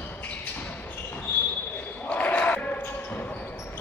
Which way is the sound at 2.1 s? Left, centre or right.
Left.